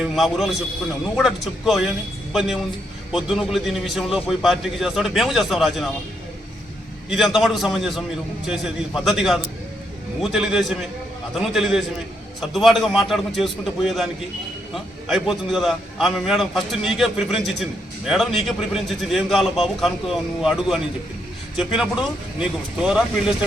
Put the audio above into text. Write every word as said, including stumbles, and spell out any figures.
మా ఊరిలో చెప్పుకున్నాం, నువ్వు కూడా అటు చెప్పుకో, ఏమి ఇబ్బంది ఏముంది? పొద్దునుకులు దీని విషయంలో పోయి పార్టీకి చేస్తామంటే మేము చేస్తాం రాజీనామా. ఇది ఎంత మటుకు సమంజసం మీరు చేసేది? ఇది పద్ధతి కాదు. నువ్వు తెలుగుదేశమే, అతను తెలుగుదేశమే, సర్దుబాటుగా మాట్లాడుకుని చేసుకుంటే పోయేదానికి ఆ, అయిపోతుంది కదా. ఆమె మేడం ఫస్ట్ నీకే ప్రిఫరెన్స్ ఇచ్చింది, మేడం నీకే ప్రిఫరెన్స్ ఇచ్చింది, ఏం కావాలో బాబు కనుక్కో, నువ్వు అడుగు అని చెప్పింది. చెప్పినప్పుడు నీకు స్టోరా ఫీల్డ్.